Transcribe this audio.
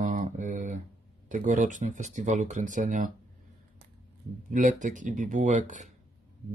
Na tegorocznym festiwalu kręcenia Bletek i Bibułek.